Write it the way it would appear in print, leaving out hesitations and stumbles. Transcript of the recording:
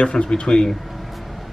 Difference between.